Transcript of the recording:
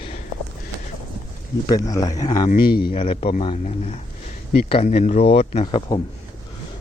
นี่เป็นอะไร Army อะไรประมาณนั้นนะ นี่Guns N' Roses นะครับผม